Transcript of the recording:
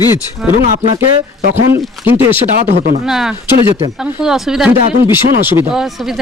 Bridge, এবং আপনাকে তখন কিন্তু এসে দাঁড়াতে হতো না, না। চলে যেতেন। এখন খুব অসুবিধা। কিন্তু এখন ভীষণ অসুবিধা। অসুবিধা।